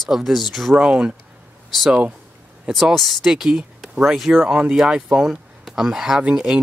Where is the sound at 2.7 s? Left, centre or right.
Centre.